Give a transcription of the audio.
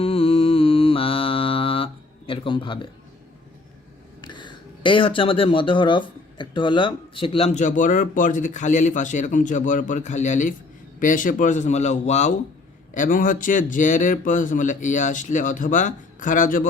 মা, এরকম ভাবে। এই হচ্ছে আমাদের মদ হরফ। একটা হলো শিখলাম জবরের পর যদি খালি আলিফ আসে, এরকম জবরের পর খালি আলিফ, পেশের পর হলো ওয়াও, এবং হচ্ছে জেরের পর হলো ইয়া আসলে, অথবা খারা জবর।